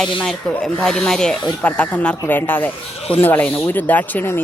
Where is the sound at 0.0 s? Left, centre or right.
Centre.